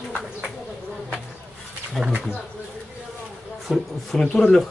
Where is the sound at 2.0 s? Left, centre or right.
Centre.